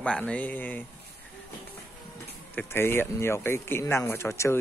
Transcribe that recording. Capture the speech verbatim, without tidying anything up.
Bạn ấy được thể hiện nhiều cái kỹ năng và trò chơi.